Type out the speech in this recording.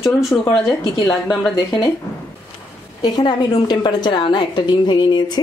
চলুন শুরু করা যাক, কি কি লাগবে আমরা দেখে নেই। এখানে আমি রুম টেম্পারেচারে আনা একটা ডিম ভেঙে নিয়েছি।